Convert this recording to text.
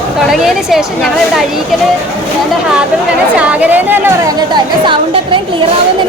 തുടങ്ങിയതിന് ശേഷം ഞങ്ങളിവിടെ അഴീക്കൽ എന്റെ ഹാർബറിൽ വേണേൽ ചാകരയെന്ന് തന്നെ പറയാം കേട്ടോ. എന്റെ സൗണ്ട് അത്രയും ക്ലിയർ ആവുമെന്ന്.